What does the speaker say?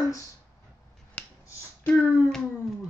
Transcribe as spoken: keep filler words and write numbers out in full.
Stu.